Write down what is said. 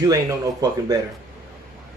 You ain't know no fucking better.